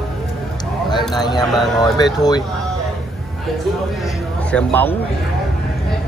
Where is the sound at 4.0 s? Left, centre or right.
Centre.